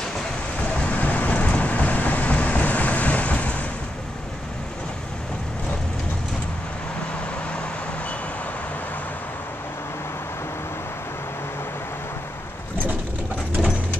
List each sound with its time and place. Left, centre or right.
0.6 s vehicle: left